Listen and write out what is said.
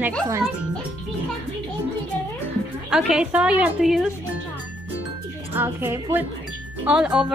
Next one. Okay, so you have to use. Okay, put all over.